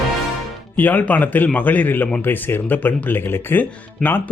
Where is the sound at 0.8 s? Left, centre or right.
Left.